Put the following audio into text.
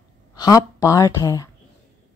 हा पार्ट है।